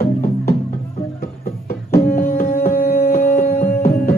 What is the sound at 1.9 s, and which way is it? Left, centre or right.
Music, left.